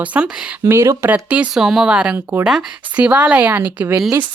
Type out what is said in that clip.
కోసం మీరు ప్రతి సోమవారం కూడా శివాలయానికి వెళ్ళి.